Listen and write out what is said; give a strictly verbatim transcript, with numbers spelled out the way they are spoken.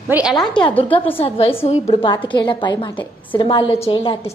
మరి అలాంటి ఆ దుర్గాప్రసాద్ వయసు ఇప్పుడు పాతికేళ్ల పైమాటే. సినిమాల్లో చైల్డ్ ఆర్టిస్ట్.